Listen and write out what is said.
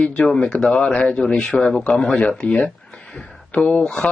जो मिकदार है, जो रेशो है, वो कम हो जाती है। तो।